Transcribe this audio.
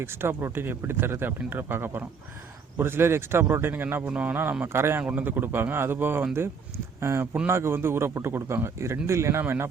Extra protein எப்படி தருது அப்படின்ற பார்க்க போகிறோம். ஒரு சிலர் எக்ஸ்ட்ரா ப்ரோட்டீனுக்கு என்ன பண்ணுவாங்கன்னா, நம்ம கரையான் கொண்டு வந்து கொடுப்பாங்க. அதுபோக வந்து புண்ணாக்கு வந்து ஊற போட்டு கொடுப்பாங்க. இது ரெண்டும் இல்லைன்னா நம்ம என்ன